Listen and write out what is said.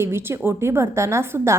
देवीची ओटी भरताना सुद्धा.